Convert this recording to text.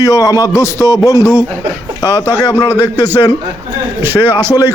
আমার দোস্ত বন্ধু, তাকে আপনারা দেখতেছেন, সে আসলেই।